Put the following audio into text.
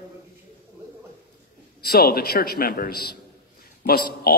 So the church members must